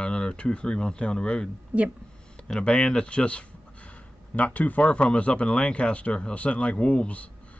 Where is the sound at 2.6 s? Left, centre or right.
Left.